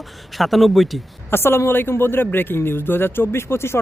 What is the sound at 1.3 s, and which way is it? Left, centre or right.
Speech, left.